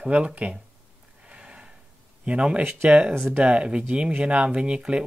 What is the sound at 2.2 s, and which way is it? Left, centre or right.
Speech, right.